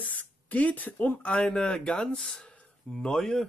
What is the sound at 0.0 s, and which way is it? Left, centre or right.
Speech, left.